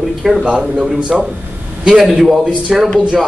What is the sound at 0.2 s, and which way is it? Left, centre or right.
Speech, centre.